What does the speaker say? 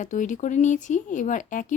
তৈরি করে নিয়েছি। এবার একই